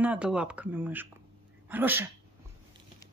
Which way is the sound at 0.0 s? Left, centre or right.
Centre.